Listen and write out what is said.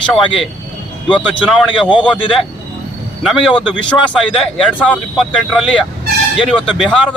ಪಕ್ಷವಾಗಿ ಇವತ್ತು ಚುನಾವಣೆಗೆ ಹೋಗೋದಿದೆ. ನಮಗೆ ಒಂದು ವಿಶ್ವಾಸ ಇದೆ. 2028ರಲ್ಲಿ ಏನು ಇವತ್ತು ಬಿಹಾರದ.